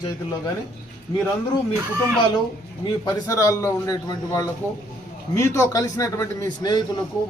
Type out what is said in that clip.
పంచాయతీల్లో కానీ మీరందరూ మీ కుటుంబాలు, మీ పరిసరాల్లో ఉండేటువంటి వాళ్లకు, మీతో కలిసినటువంటి మీ స్నేహితులకు.